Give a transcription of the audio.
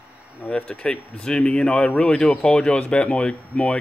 I have to keep zooming in. I really do apologise about my